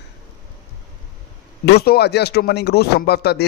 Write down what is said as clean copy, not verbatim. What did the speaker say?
दोस्तों, આજે astro money ગુરુ સંભવતઃ.